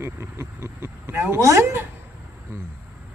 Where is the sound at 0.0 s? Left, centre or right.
Right.